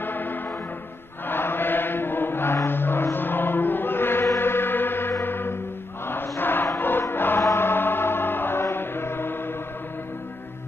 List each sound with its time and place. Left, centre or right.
0.0 s music: left
1.2 s chant: left
4.4 s gong: left
5.2 s music: left
6.0 s chant: left
6.8 s music: left